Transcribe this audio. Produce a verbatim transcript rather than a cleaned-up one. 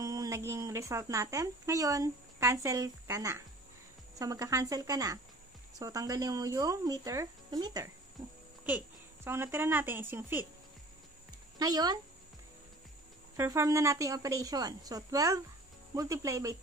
Naging result natin. Ngayon, cancel ka na. So, magka-cancel ka na. So, tanggalin mo yung meter to meter. Okay. So, ang natira natin is yung feet. Ngayon, perform na natin yung operation. So, twelve multiplied by